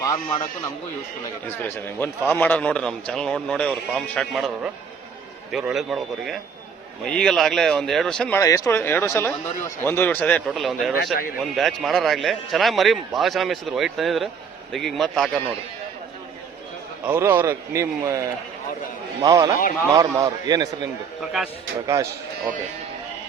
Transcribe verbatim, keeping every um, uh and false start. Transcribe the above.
Form ಮಾಡೋಕ್ಕೂ ನಮಗೂ useful ಆಗಿದೆ. ಇನ್ಸ್ಪಿರೇಷನ್. ಒಂದು ಫಾರ್ಮ್ ಮಾಡೋರು ನೋಡ್ರಿ, ನಮ್ಮ ಚಾನಲ್ ನೋಡಿ ನೋಡಿ ಅವ್ರು ಫಾರ್ಮ್ ಸ್ಟಾರ್ಟ್ ಮಾಡೋರು. ದೇವ್ರು ಒಳ್ಳೇದು ಮಾಡ್ಬೇಕು ಅವರಿಗೆ. ಈಗೆಲ್ಲ ಆಗಲೇ ಒಂದು ಎರಡು ವರ್ಷ ಮಾಡ, ಎಷ್ಟು ಎರಡು ವರ್ಷ ಅಲ್ಲ? ಒಂದೂವರೆ ವರ್ಷ. ಒಂದೂವರೆ ವರ್ಷ ಅದೇ ಟೋಟಲ್. ಒಂದು ಎರಡು ವರ್ಷ ಒಂದು ಬ್ಯಾಚ್ ಮಾಡೋರಾಗ್ಲೇ ಚೆನ್ನಾಗಿ ಮರಿ ಭಾಳ ಚೆನ್ನಾಗಿ ಮೇಯಿಸಿದ್ರು. ವೈಟ್ ತಂದಿದ್ರು. ಈಗ ಮತ್ತೆ ಹಾಕಾರ ನೋಡ್ರಿ ಅವರು. ಅವ್ರು ನಿಮ್ಮ ಮಾವಲ್ಲ? ಮಾವ್ರ ಮಾವ್ರು. ಏನು ಹೆಸರು ನಿಮ್ದು? ಪ್ರಕಾಶ್. ಪ್ರಕಾಶ್, ಓಕೆ.